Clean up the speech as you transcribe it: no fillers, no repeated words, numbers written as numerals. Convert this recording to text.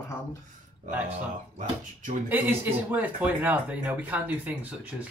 Hand. Excellent. Well, join the Is it worth pointing out that, you know, we can do things such as